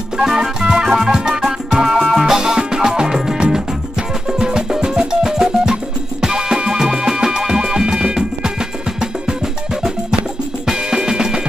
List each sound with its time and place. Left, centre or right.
0.2 s organ: centre
1.9 s music: centre
2.2 s music: centre
10.7 s drum kit: centre